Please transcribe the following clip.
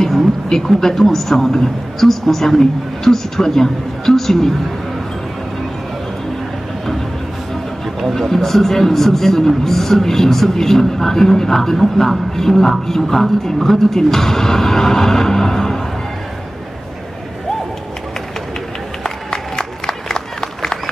Vous et combattons ensemble, tous concernés, tous citoyens, tous unis. Nous sommes anonymes, nous ne pardonnons pas, nous n'oublions pas, redoutez-nous.